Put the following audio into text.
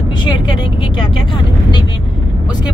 भी शेयर करेंगे कि क्या क्या खाने बने हुए हैं। उसके।